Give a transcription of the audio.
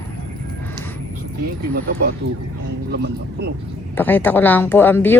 Sa tingin ko yung mataba ito, ang laman na puno. Pakita ko lang po ang view.